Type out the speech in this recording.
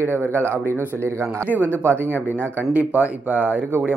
அப்படின்னு சொல்லியிருக்காங்க. இது வந்து பார்த்தீங்க அப்படின்னா கண்டிப்பாக இப்போ இருக்கக்கூடிய